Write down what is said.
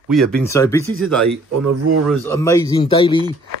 We have been so busy today on Aurora's amazing daily.